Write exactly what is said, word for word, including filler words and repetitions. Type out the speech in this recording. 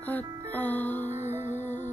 Up all.